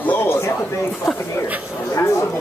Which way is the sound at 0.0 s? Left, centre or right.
Left.